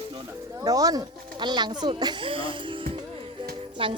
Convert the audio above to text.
โดนอ่ะ โดน อันหลังสุด หลัง